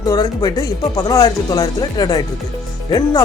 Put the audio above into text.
வரைக்கும் போயிட்டு இப்போ 14,900 ட்ரேட் ஆகிட்டு இருக்கு. 2 நாள்.